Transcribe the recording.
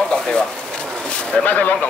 动对吧？莫阁拢动。